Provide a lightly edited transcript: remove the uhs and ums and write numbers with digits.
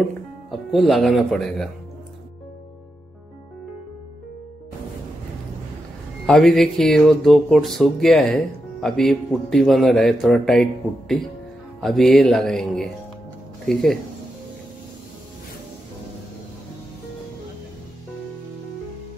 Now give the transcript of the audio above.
आपको लगाना पड़ेगा। अभी देखिए वो दो कोट सूख गया है। अभी ये पुट्टी बना रहा है, थोड़ा टाइट पुट्टी, अभी ये लगाएंगे, ठीक है।